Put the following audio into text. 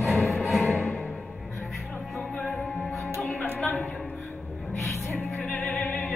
그런 놈은 고통만 남겨. 이젠 그를.